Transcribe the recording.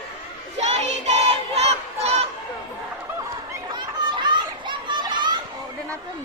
শহীদের রক্ত।